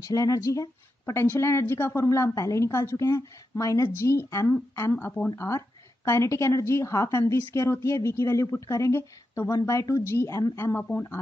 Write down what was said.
Energy है। Potential energy का formula हम पहले ही निकाल चुके हैं, minus G M M upon R। Kinetic energy half m v square होती है, वी की वैल्यू पुट करेंगे तो 1/2 G M M upon R।